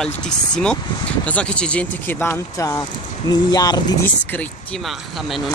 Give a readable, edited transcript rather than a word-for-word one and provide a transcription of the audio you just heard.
Altissimo. Lo so che c'è gente che vanta miliardi di iscritti, ma a me non